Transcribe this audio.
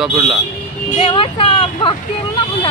तुळजापूरला? देवाचा भक्ती आहे म्हणून आपण.